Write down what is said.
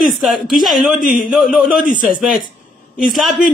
Kì í ṣe ẹ̀yin ló disrespect. He's slapping.